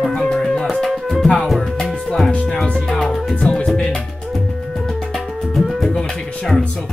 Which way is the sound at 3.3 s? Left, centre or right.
Left.